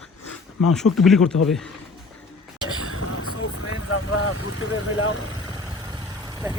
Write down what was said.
মাংস একটু বিলি করতে হবে। সো ফ্রেন্ডস, আমরা ঘুরতে বের হইলাম।